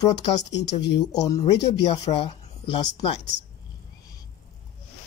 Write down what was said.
Broadcast interview on Radio Biafra last night.